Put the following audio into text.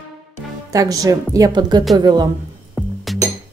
Также я подготовила.